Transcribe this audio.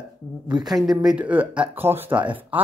We kind of made it out at Costa. If